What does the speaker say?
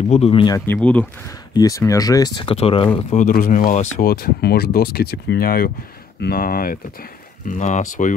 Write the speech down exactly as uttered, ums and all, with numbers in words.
Буду менять, не буду. Есть у меня жесть, которая подразумевалась. Вот, может, доски типа меняю на этот, на свою.